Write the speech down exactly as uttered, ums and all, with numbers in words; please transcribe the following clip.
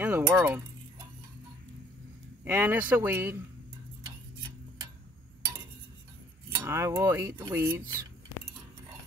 In the world. And it's a weed. I will eat the weeds.